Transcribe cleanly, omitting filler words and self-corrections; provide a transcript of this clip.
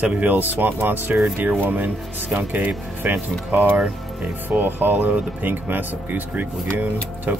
Seppiville's Swamp Monster, Deer Woman, Skunk Ape, Phantom Car, a full holo, the Pink Mess of Goose Creek Lagoon,